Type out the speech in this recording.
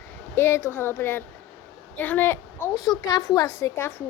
এরাই তো ভালো প্লেয়ার। এখানে অলসো কাফু আছে, কাফু।